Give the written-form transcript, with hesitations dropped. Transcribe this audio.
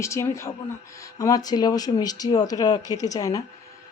মিষ্টি আমি খাবো না। আমার ছেলে অবশ্য মিষ্টি অতটা খেতে চায় না।